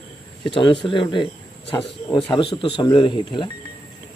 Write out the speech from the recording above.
ସେ ଚନ୍ଦନେଶ୍ୱରରେ ଗୋଟେ ସାରସ୍ୱତ ସମ୍ମିଳନୀ ହେଇଥିଲା।